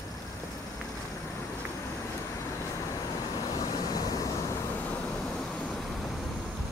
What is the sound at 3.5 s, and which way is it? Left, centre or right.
Vehicle, left.